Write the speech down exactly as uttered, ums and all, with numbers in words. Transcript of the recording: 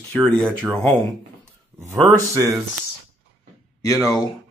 Security at your home versus, you know,